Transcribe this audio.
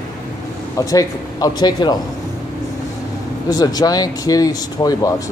I'll take it all. This is a giant kitty's toy box.